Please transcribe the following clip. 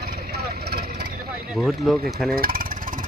বহুত লোক এখানে।